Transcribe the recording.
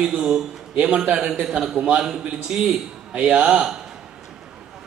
ఏమంటాడంటే తన కుమారుని పిలిచి, అయ్యా.